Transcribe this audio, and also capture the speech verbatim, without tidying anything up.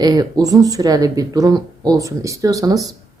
E, uzun süreli bir durum olsun istiyorsanız.